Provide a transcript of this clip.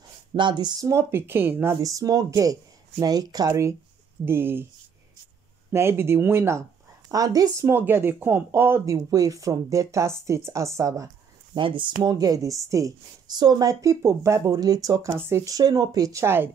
Na the small pikin, na the small girl, na e carry the, na e be the winner. And this small girl dey come all the way from Delta State, Asaba. Na the small girl dey stay. So my people, Bible really talk and say, train up a child.